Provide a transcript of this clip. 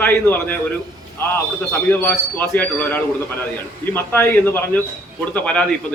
എന്ന് പറഞ്ഞ ഒരു അവിടുത്തെ സമീപവാസിയായിട്ടുള്ള ഒരാൾ കൊടുത്ത പരാതിയാണ്. ഈ മത്തായി എന്ന് പറഞ്ഞ് കൊടുത്ത പരാതി ഇപ്പം.